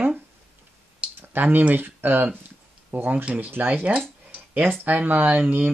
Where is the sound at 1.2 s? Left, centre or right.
Right.